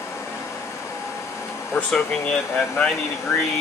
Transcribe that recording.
We're soaking it at 90 degrees.